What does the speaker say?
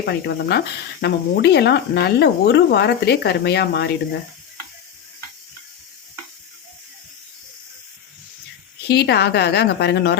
பண்ணிட்டு வந்தோம்னா நம்ம முடியெல்லாம் நல்ல ஒரு வாரத்திலே கருமையாக மாறிடுங்க. ஹீட் ஆக ஆக அங்கே பாருங்கள், நொர.